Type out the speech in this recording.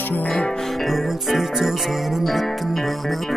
Schauen. Du willst nichts aus einem Blick in meiner.